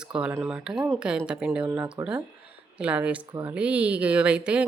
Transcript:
వేసుకోవాలన్నమాట. ఇంకా ఎంత పిండి ఉన్నా కూడా ఇలా వేసుకోవాలి. ఏవైతే.